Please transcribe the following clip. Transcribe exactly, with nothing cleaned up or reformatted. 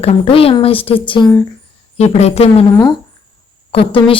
Welcome to M I stitching. ఇప్పుడైతే మనము కొత్త.